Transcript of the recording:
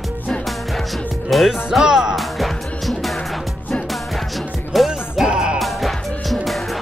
Huzzah! Huzzah!